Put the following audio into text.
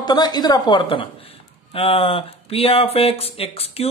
ಇದರ ಅಪವರ್ತನ P of x, x cube.